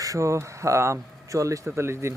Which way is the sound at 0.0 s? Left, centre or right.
Right.